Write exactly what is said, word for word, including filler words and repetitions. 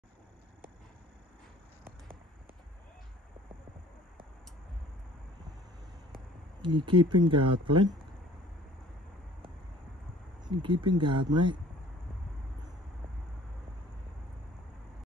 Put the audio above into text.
You keeping guard, Plin? You keeping guard, mate?